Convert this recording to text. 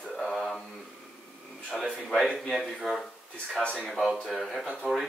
Shalev invited me and we were discussing about the repertory.